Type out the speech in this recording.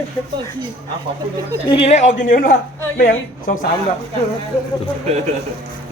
นี่เลขออกอยู่นี่มันวะไม่ยัง23แบบ